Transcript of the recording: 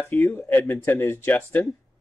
Matthew. Edmonton is Justin.